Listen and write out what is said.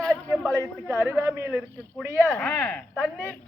பாளையத்துக்கு அருகாமையில் இருக்கக்கூடிய தண்ணீர்.